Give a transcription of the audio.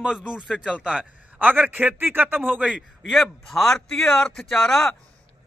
मजदूर से चलता है। अगर खेती खत्म हो गई, ये भारतीय अर्थचारा।